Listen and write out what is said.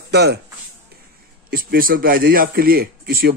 Special price है ये आपके लिए। किसी।